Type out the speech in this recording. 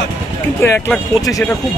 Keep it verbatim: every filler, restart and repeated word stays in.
কিন্তু এক লাখ পঁচিশ এটা খুব।